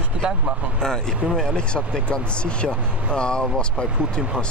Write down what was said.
Gedanken machen. Ich bin mir ehrlich gesagt nicht ganz sicher, was bei Putin passiert.